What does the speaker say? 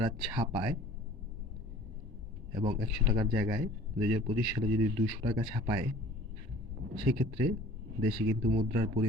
ছাপায় এবং 100 টাকার জায়গায় 2025 সালে যদি 200 টাকা ছাপায়, সেক্ষেত্রে দেশে কিন্তু মুদ্রার পরিমাণ।